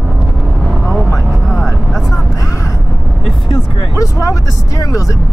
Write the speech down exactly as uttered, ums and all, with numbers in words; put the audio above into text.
Oh my God, that's not bad. It feels great. What is wrong with the steering wheel? Is it